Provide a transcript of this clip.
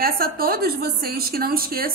Peço a todos vocês que não esqueçam.